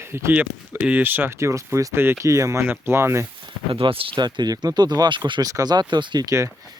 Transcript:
Які я і ще хотів розповісти, які є в мене плани на 24 рік. Ну, тут важко щось сказати, оскільки